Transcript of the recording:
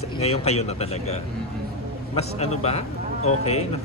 Ngayon kayo na talaga. Mas ano ba? Okay?